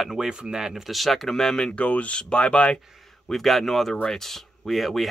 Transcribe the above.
Away from that. And if the Second Amendment goes bye-bye, we've got no other rights. We